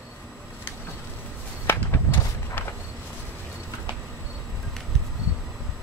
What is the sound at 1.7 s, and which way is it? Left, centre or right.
Walk, left.